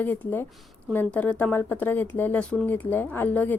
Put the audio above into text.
घेतलं आहे, नंतर तमालपत्र घेतलं आहे, लसूण घेतलं आहे, आलं घेतलं.